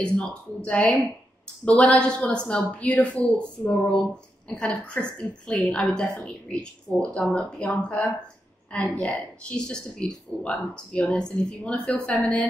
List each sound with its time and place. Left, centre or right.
0.0 s a woman's voice: centre